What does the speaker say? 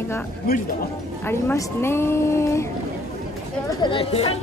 がありますね。